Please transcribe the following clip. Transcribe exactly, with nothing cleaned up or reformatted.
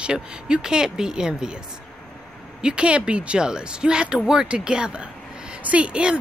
You can't be envious. You can't be jealous. You have to work together. See, envy.